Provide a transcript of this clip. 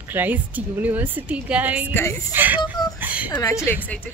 Christ University, guys. Guys, I'm actually excited.